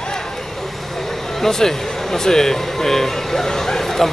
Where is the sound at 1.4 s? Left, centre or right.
Centre.